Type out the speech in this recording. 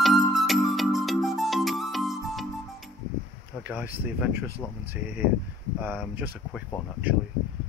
Hi guys, the Adventurous Allotmenteer here. Just a quick one actually.